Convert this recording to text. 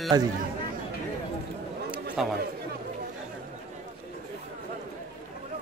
هذه. السلام عليكم.